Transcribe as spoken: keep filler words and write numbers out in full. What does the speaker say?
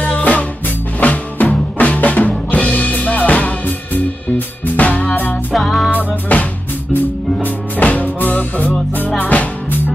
今はまだ寒く窮屈な。